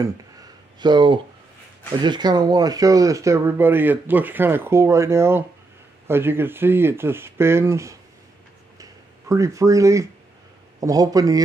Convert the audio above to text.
So I just kind of want to show this to everybody. It looks kind of cool right now. As you can see, it just spins pretty freely. I'm hoping the